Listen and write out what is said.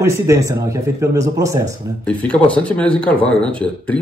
Coincidência, não, que é feito pelo mesmo processo, né? E fica bastante meses em carvalho, né, tia?